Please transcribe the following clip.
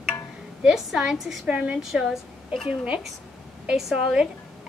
This science experiment shows if you mix a solid